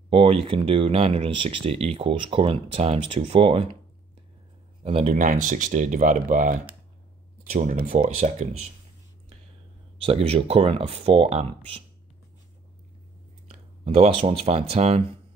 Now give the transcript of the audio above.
Or you can do 960 equals current times 240, and then do 960 divided by 240 seconds. So that gives you a current of 4 amps. And the last one to find time.